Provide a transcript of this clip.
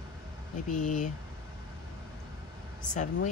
Maybe 7 weeks.